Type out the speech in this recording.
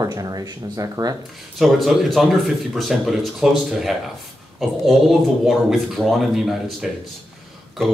Generation, is that correct? So it's under 50%, but it's close to half of all of the water withdrawn in the United States.